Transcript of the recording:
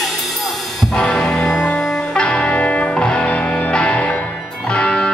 (no speech)